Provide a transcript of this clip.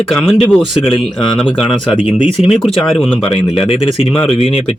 Comment ബോക്സുകളിൽ നമുക്ക് കാണാൻ സാധിക്കുന്നത് ഈ സിനിമയെക്കുറിച്ച് ആരും ഒന്നും പറയുന്നില്ല. അദ്ദേഹത്തിന്റെ സിനിമാ റിവ്യൂവിനെ പറ്റി.